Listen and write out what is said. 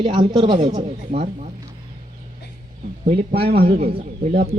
पहिले अंतर बघायचं, मार. पहिले पाय मागं घ्यायचा, पहिले आपलं.